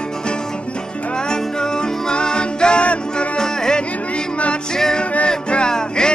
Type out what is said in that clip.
I don't mind dying, but I hate to leave my children cry.